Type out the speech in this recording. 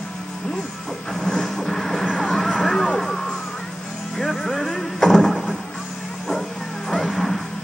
Get ready.